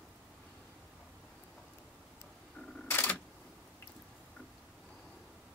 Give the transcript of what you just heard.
(no speech)